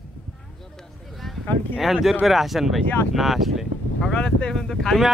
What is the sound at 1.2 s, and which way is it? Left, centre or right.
Speech, centre.